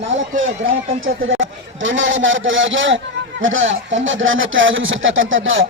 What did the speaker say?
4 ಗ್ರಾಮ ಪಂಚಾಯತಿಗಳ ಬೆಳ್ಳೂರು ಮಾರ್ಗವಾಗಿ ಈಗ ತಮ್ಮ ಗ್ರಾಮಕ್ಕೆ ಆಗಮಿಸಿರ್ತಕ್ಕಂಥದ್ದು.